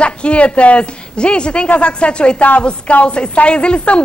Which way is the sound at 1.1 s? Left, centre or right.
Left.